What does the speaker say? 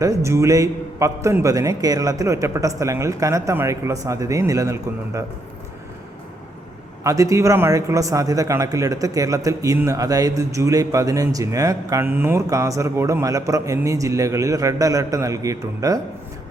July 19-ന് കേരളത്തിൽ ഒറ്റപ്പെട്ട സ്ഥലങ്ങളിൽ കനത്ത മഴയ്ക്കുള്ള സാധ്യതയും നിലനിൽക്കുന്നുണ്ട്. അതിതീവ്ര മഴയ്ക്കുള്ള സാധ്യത കണക്കിലെടുത്ത് കേരളത്തിൽ ഇന്ന്, അതായത് ജൂലൈ 15-ന് കണ്ണൂർ, കാസർഗോഡ്, മലപ്പുറം എന്നീ ജില്ലകളിൽ റെഡ് അലർട്ട് നൽകിയിട്ടുണ്ട്.